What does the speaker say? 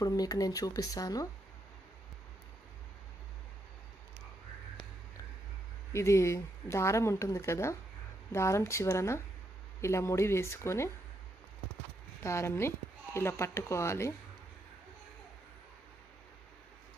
ఇప్పుడు మీకు నేను చూపిస్తాను. ఇది దారం ఉంటుంది కదా, దారం చివరన ఇలా ముడి వేసుకొని దారంని ఇలా పట్టుకోవాలి.